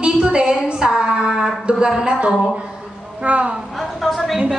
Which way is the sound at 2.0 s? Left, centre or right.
Right.